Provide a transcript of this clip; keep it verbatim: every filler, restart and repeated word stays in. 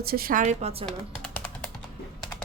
হচ্ছে সাড়ে পাঁচ আনা।